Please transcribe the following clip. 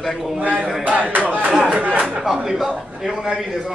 No, dico, è una vita, sono.